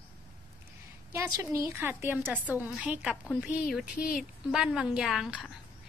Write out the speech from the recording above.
หญ้าชุดนี้ค่ะเตรียมจะส่งให้กับคุณพี่อยู่ที่บ้านวังยางค่ะ